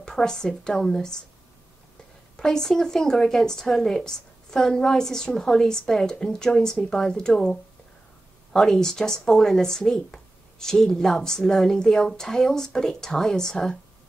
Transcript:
Oppressive dullness. Placing a finger against her lips, Fern rises from Holly's bed and joins me by the door. Holly's just fallen asleep. She loves learning the old tales, but it tires her.